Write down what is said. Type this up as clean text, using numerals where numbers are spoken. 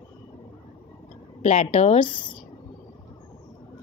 Platters.